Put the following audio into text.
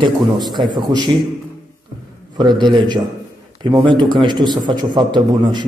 Te cunosc, că ai făcut și fără de legea. Prin momentul când ai știut să faci o faptă bună și